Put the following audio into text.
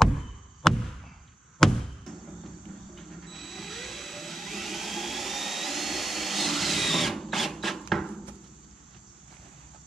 (no speech)